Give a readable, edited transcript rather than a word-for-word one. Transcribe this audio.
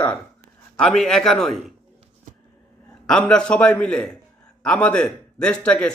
আমি একা নই, আমরা সবাই মিলে আমাদের দেশটাকে।